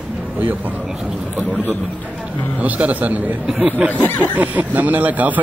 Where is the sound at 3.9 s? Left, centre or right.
Left.